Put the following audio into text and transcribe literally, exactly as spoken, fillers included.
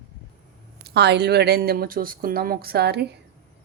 Oil వేడైందేమో చూసుకుందాం ఒకసారి.